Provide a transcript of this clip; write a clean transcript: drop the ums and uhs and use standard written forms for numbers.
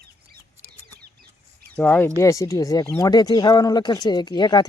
તો આવી બે સીટીઓ છે, એક મોઢેથી ખાવાનું લખેલ છે, એક એક હાથે.